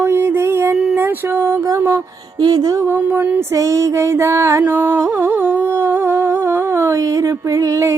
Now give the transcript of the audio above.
இது என்ன சோகமோ, இதுவும் உன் செய்கைதானோ. இரு பிள்ளை.